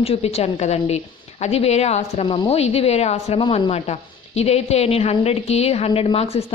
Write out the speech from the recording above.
చూపించాను కదండి, అది వేరే ఆశ్రమము, ఇది వేరే ఆశ్రమం అన్నమాట. ఇదైతే నేను 100కి 100 మార్క్స్ ఇస్తాను.